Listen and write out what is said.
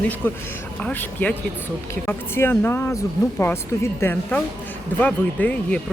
Знижкою аж 5%. Акція на зубну пасту від Dental. Два види є.